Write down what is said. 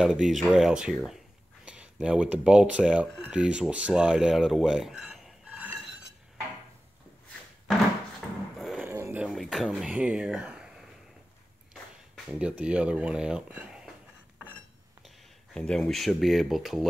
Out of these rails here. Now with the bolts out, these will slide out of the way. And then we come here and get the other one out. And then we should be able to